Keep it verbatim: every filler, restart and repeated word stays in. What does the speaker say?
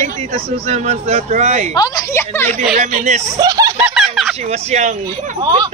Think Tita Susan wants to try. Oh my God! And maybe reminisce that time when she was young. Oh.